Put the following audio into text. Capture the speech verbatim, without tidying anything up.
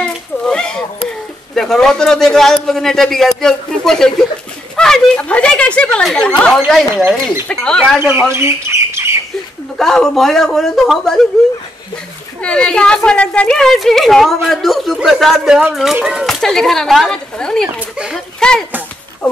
देखो रोत रो देख रात में नेटा बिगाड़ दिया तू को से। हाजी भौजाई कैसे बोलल जाला हो? भौजाई है भाई का से भौजी का वो भैया बोले तो हम बारी थी। का बोलत तनी हाजी? तो हम दुख सुख के साथ दे हम लोग। चल घर में कहां जता नहीं कहां जता कहां जता।